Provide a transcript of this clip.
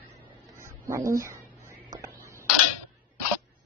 Money.